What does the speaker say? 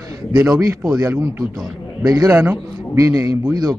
Del obispo o de algún tutor. Belgrano viene imbuido.